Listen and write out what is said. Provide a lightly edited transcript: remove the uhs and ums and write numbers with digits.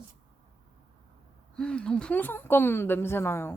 너무 풍선껌 냄새나요.